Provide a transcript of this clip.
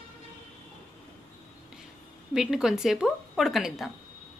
వీటిని కొంతసేపు ఉడకనిద్దాం.